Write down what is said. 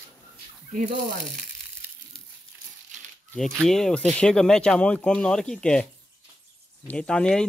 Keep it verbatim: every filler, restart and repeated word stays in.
Aqui do lado. E aqui você chega, mete a mão e come na hora que quer. Ninguém tá nem aí.